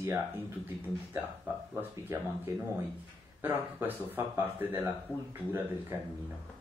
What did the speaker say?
In tutti i punti tappa, lo auspichiamo anche noi, però anche questo fa parte della cultura del cammino.